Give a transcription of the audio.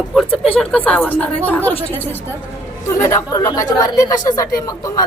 पुढचं पेशंट कसं आवरणार आहे त्या गोष्टीची? तुम्ही डॉक्टर लोकांची वर्दी कशासाठी मग तुम्हाला?